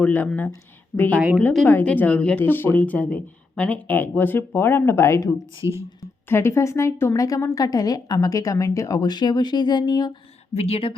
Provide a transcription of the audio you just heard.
করলাম না, বেরিয়ে পড়লাম বাড়ি ঢুকতে ঢুকতে বাড়িতে যাওয়ার নিউ ইয়ার তো উদ্দেশ্যে। পড়েই যাবে, মানে এক বছর পর আমরা বাড়ি ঢুকছি। 31st night তোমরা কেমন কাটালে আমাকে কমেন্টে অবশ্যই অবশ্যই জানিও। ভিডিওটা।